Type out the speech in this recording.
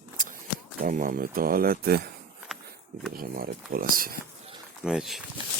Tam mamy toalety. Widzę, że Marek polazł się myć.